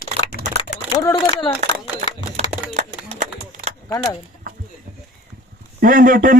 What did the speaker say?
Photo ಹೊಡ್ಕೋತಲ್ಲ ಕಂಡ. ಈ ಒಂದು.